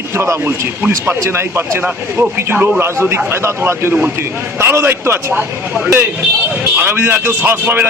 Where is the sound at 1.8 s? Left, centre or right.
Right.